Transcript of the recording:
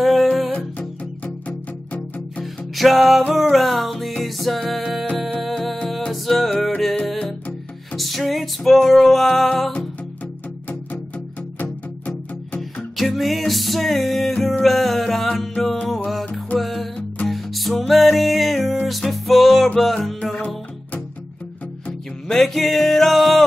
Drive around these deserted streets for a while. Give me a cigarette, I know I quit so many years before, but I know you make it all.